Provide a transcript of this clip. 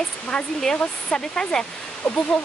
Brasileiros sabem fazer. O povo.